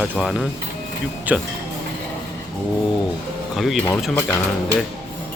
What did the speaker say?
좋아하는 육전. 오, 가격이 15,000밖에 안 하는데.